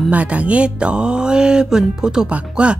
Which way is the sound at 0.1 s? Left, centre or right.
Right.